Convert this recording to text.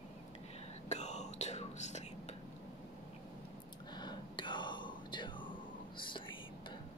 Go to sleep. Go to sleep.